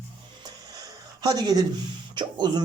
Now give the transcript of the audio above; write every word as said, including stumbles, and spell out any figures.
Hadi gelelim. Çok uzun.